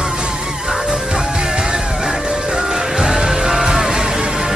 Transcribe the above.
(no speech)